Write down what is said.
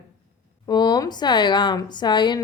Om Sairam. Sai.